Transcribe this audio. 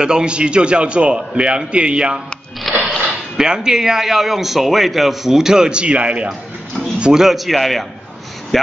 的东西就叫做量电压。量电压要用所谓的伏特计来量，伏特计来量。